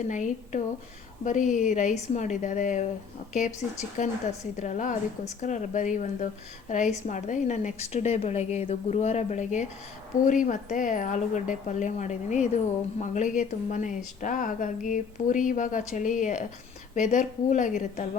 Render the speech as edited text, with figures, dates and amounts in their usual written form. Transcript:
Night ಬರೀ rice ಮಾಡಿದ್ದೆ. ಅದೇ KFC chicken ತರಿಸಿದ್ರಲ್ಲ, ಅದಕ್ಕೋಸ್ಕರ ಬರೀ ಒಂದು ರೈಸ್ ಮಾಡಿದೆ. ಇನ್ನು ನೆಕ್ಸ್ಟ್ ಡೇ ಬೆಳಗ್ಗೆ, ಇದು ಗುರುವಾರ ಬೆಳಗ್ಗೆ ಪೂರಿ ಮತ್ತು ಆಲೂಗಡ್ಡೆ ಪಲ್ಯ ಮಾಡಿದ್ದೀನಿ. ಇದು ಮಗಳಿಗೆ ತುಂಬಾ ಇಷ್ಟ. ಹಾಗಾಗಿ ಪೂರಿ ಇವಾಗ ಚಳಿ ವೆದರ್ ಕೂಲಾಗಿರುತ್ತಲ್ವ.